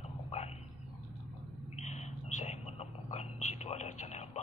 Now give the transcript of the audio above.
Saya menemukan situ ada channel.